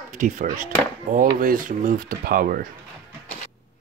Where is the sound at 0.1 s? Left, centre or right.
Right.